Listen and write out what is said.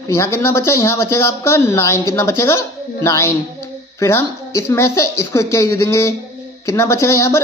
यहाँ कितना बचा, यहाँ बचेगा आपका 9। कितना बचेगा 9। फिर हम इसमें से इसको इकाई दे देंगे, कितना बचेगा यहाँ पर?